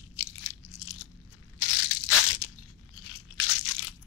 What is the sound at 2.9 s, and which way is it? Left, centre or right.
Crunch, left.